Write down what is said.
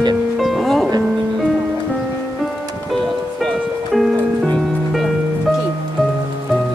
哦。